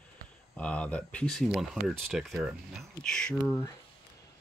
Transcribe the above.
That PC100 stick there, I'm not sure.